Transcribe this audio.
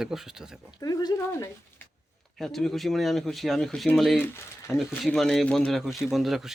থেকো, সুস্থ থেকো। তুমি খুশি হও নাই? হ্যাঁ, তুমি খুশি মানে আমি খুশি, আমি খুশি মানে বন্ধুরা খুশি, বন্ধুরা খুশি।